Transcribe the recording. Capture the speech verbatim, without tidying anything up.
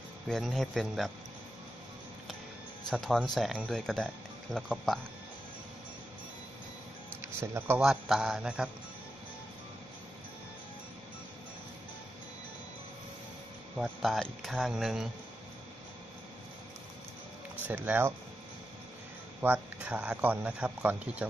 เว้นให้เป็นแบบ สะท้อนแสงด้วยก็ได้แล้วก็ปาก เสร็จแล้วก็วาดตานะครับ วาดตาอีกข้างหนึ่ง เสร็จแล้ว วาดขาก่อนนะครับก่อนที่จะ